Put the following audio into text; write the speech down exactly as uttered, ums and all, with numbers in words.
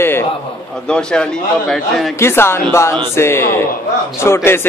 और दोश अली पर बैठे हैं किसान बान से, छोटे से।